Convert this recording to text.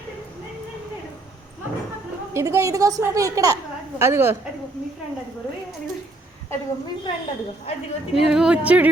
ఇదిగో ఇదిగో స్నూపీ ఇక్కడ, అదిగో. అదిగో మీ ఫ్రెండ్, అదిగో అదిగో అదిగో మీ ఫ్రెండ్, అదిగో అదిగో. ఇదిగో వచ్చాడు.